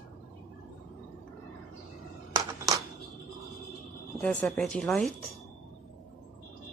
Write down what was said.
ده زبادي light.